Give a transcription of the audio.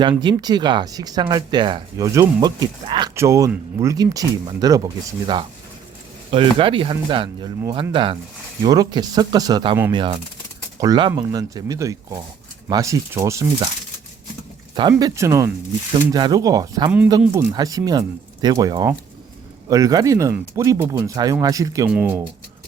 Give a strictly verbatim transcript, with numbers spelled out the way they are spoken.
김치가 식상할 때 요즘 먹기 딱 좋은 물김치 만들어 보겠습니다. 얼갈이 한 단, 열무 한 단 요렇게 섞어서 담으면 골라 먹는 재미도 있고 맛이 좋습니다. 단배추는 밑등 자르고 삼 등분 하시면 되고요. 얼갈이는 뿌리 부분 사용하실 경우